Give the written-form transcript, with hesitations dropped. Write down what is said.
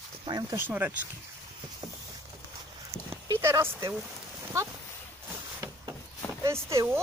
Mają te sznureczki. I teraz z tyłu. Hop. Z tyłu.